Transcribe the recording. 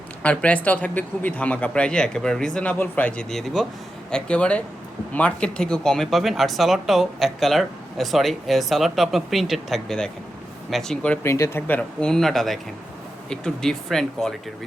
আর প্রাইসটাও থাকবে খুবই ধামাকা প্রাইজে, একেবারে রিজনেবল প্রাইজে দিয়ে দিব, একেবারে মার্কেট থেকেও কমে পাবেন। আর সালোয়ারটাও এক কালার, সরি সালোয়ারটা আপনার প্রিন্টেড থাকবে, দেখেন ম্যাচিং করে প্রিন্টেড থাকবে। আর ওড়নাটা দেখেন একটু ডিফারেন্ট কোয়ালিটির।